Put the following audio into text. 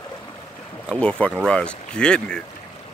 That little fucking rod is getting it.